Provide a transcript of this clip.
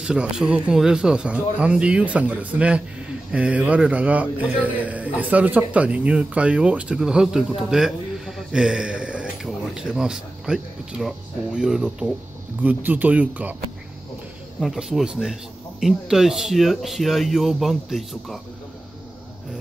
スラー所属のレスラーさん、アンディ・ユーさんがですね、我らが、SR チャプターに入会をしてくださるということで、今日は来てます。はい、こちらいろいろとグッズというか、なんかすごいですね。引退試合用バンテージとか、